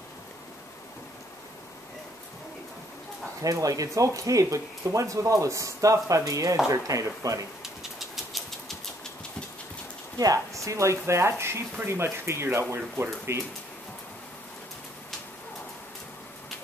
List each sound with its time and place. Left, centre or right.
3.4 s speech: right
7.6 s a sound: centre
10.1 s speech: right